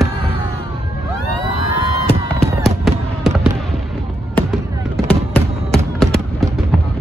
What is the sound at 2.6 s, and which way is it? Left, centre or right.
Fireworks, centre.